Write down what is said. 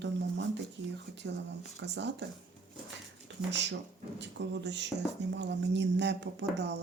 Один момент, який я хотіла вам показати, тому що ті колоди, що я знімала, мені не попадали.